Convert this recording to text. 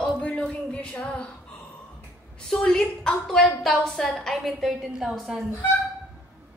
Overlooking view siya. Sulit ang 12,000, I mean 13,000.